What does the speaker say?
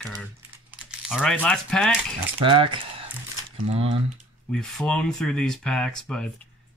Card. All right, last pack. Last pack. Come on. We've flown through these packs, but